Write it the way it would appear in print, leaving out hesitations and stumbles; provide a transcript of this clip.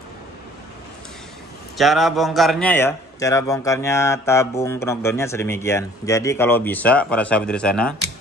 Cara bongkarnya ya, cara bongkarnya tabung knockdownnya sedemikian. Jadi kalau bisa para sahabat di sana,